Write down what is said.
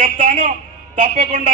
చెప్తాను తప్పకుండా.